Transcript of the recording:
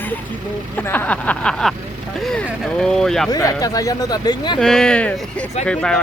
ขี้มูกนี่นะ โอ้ ยับ เฮ้ย อาจารย์สายัณห์នៅតែដេញណា เอ้ย เคยไป